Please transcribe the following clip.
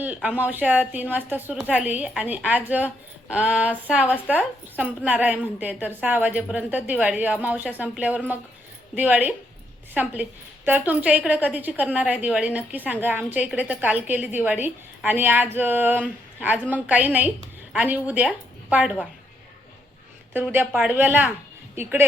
अमावस्या 3 वाजता सुरू झाली आणि आज 6 वाजता संपणार आहे म्हणते. तर 6 वाजेपर्यंत दिवाळी, अमावस्या संपल्यावर मग दिवाळी संपली. तर तुमच्या इकडे कधीची करणार आहे दिवाळी, नक्की सांगा. आमच्या इकडे तर काल केली दिवाळी आणि आज मग काही नाही आणि उद्या पाडवा. तर उद्या पाडव्याला इकडे.